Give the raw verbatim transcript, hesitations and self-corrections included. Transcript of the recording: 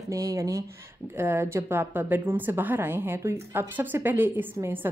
अपने यानी जब आप बेडरूम से बाहर आए हैं तो आप सबसे पहले इसमें।